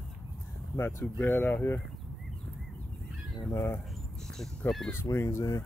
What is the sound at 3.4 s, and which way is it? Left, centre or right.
Speech, left.